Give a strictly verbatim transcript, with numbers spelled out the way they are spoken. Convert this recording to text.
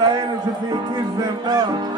Energy for your kids them now.